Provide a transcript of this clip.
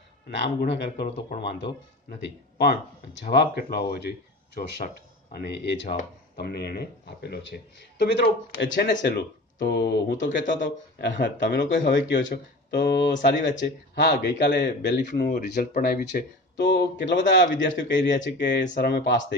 અને આમ ગુણાકાર કરો તો પણ વાંધો નથી, પણ જવાબ કેટલો આવવો જોઈએ? 64. અને એ જવાબ તમને એણે આપેલો છે. તો મિત્રો, છે ને સહેલું? તો હું તો કહેતો હતો, તમે લોકો હવે કહો છો તો સારી વાત છે. હા, ગઈકાલે બેલીફનું રિઝલ્ટ પણ આવ્યું છે, તો કેટલા બધા વિદ્યાર્થીઓ કહી રહ્યા છે કે સર, અમે પાસ થઈ.